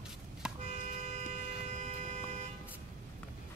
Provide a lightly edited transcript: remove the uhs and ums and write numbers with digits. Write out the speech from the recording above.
(no speech)